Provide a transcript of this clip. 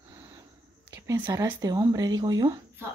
¿Qué pensará este hombre, digo yo?